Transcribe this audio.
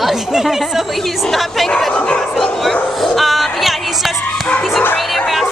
So he's not paying attention to us anymore. But yeah, he's a great ambassador.